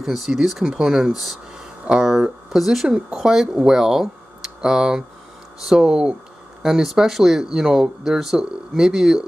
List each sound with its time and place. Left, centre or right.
0.0 s speech: centre